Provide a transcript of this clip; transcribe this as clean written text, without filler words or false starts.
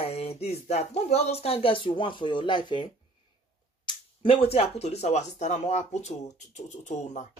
This, that. No be all those kind guys you want for your life, eh? Make wetin happen to this our sister now no happen to una.